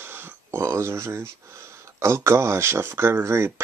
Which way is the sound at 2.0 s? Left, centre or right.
Right.